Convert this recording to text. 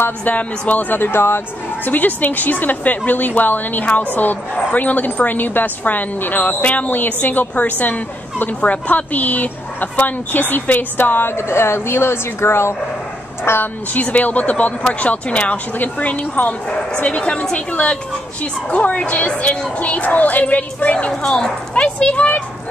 Loves them as well as other dogs. So we just think she's going to fit really well in any household for anyone looking for a new best friend, you know, a family, a single person looking for a puppy, a fun kissy face dog. Lilo's your girl. She's available at the Baldwin Park shelter now. She's looking for a new home. So maybe come and take a look. She's gorgeous and playful and ready for a new home. Bye, sweetheart.